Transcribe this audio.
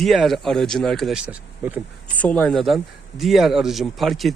Diğer aracın arkadaşlar, bakın sol aynadan diğer aracın park.